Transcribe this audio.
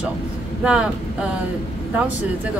那当时这个。